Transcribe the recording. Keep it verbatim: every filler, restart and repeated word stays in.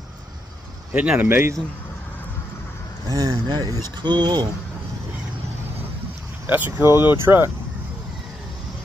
Isn't that amazing? Man, that is cool. That's a cool little truck.